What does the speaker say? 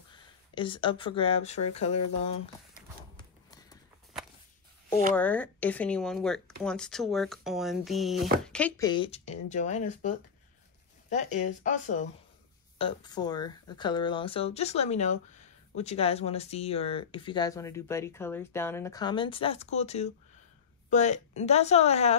is up for grabs for a color along. Or if anyone wants to work on the cake page in Joanna's book, that is also up for a color along. So just let me know what you guys want to see, or if you guys want to do buddy colors down in the comments, that's cool too. But that's all I have.